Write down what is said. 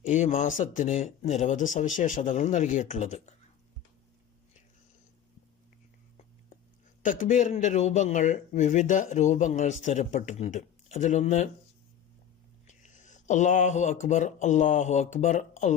ഈ മാസത്തിന് നിരവധി സവിശേഷതകൾ നൽകിയിട്ടുള്ളത്. തക്ബീറിന്റെ രൂപങ്ങൾ വിവിധ രൂപങ്ങൾ സ്ഥിരപ്പെട്ടിട്ടുണ്ട്. അതിലൊന്ന് അല്ലാഹു അക്ബർ, അല്ലാഹു അക്ബർ,